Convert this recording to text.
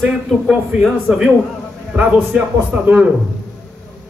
Confiança, viu? Para você, apostador.